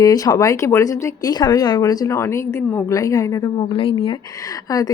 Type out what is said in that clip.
সবাইকে বলেছিলাম যে কী খাবে, সবাই বলেছিলো অনেক দিন মোগলাই খাই না, তো মোগলাই নিয়ে আয়। তো।